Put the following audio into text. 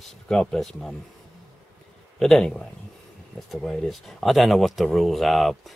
God bless Mum. But anyway, that's the way it is. I don't know what the rules are.